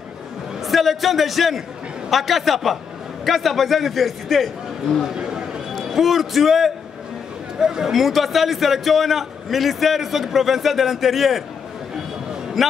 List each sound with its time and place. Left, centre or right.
0.6 s a man's voice: centre
5.1 s a sound: centre
5.9 s a man's voice: centre
12.6 s speech: centre